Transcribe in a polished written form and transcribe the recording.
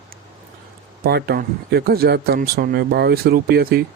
પાટણ 1322 રૂપિયાથી.